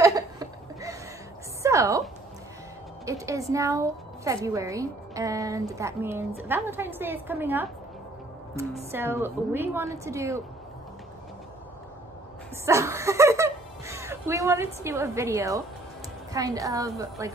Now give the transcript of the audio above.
So, it is now February, and that means Valentine's Day is coming up. So we wanted to do a video kind of like